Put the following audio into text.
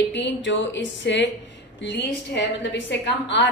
18 जो इससे लीस्ट है, मतलब इससे कम आ।